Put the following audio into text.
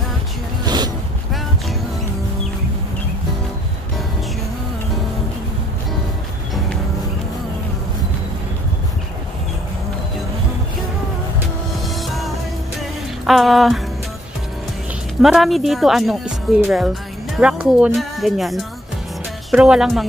Marami dito ano, squirrel, raccoon, ganyan. Pero walang mga